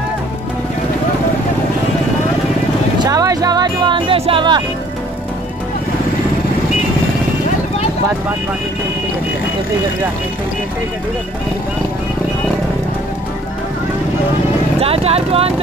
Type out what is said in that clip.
शाबाश, शाबाश, जवान दे, शाबाश। बस, बस, बस, इत्थे गड्डी रख, इत्थे गड्डी रख, इत्थे गड्डी रख। चल, चल, जवान।